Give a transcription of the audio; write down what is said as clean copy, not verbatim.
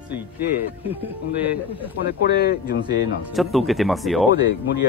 ついて、ほんでこれ純正なんですよ。ちょっと受けてますよ。ここで無理や